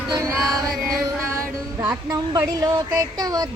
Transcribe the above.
రాట్నం బడిలో పెట్టవద్దు.